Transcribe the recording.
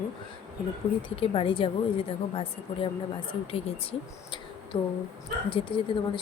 মানে পুরী থেকে বাড়ি যাব। এই যে দেখো বাসে করে আমরা বাসে উঠে গেছি। তো যেতে যেতে তোমাদের।